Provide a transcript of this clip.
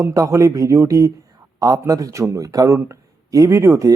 তাহলে ভিডিওটি আপনাদের জন্যই, কারণ এই ভিডিওতে।